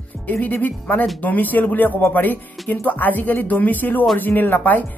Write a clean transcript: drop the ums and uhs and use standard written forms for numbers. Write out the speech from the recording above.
Affidavit মানে domicile বুলিয়ে ক'ব পাৰি, কিন্তু আজিকালি ডমিচিয়েলো অৰিজিনেল নাপায়।